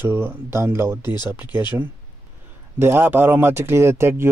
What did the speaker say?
To download this application. The app automatically detects you.